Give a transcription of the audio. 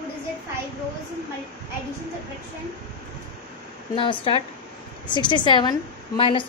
Digit, 5 rows, addition, subtraction. Now start. 67 minus.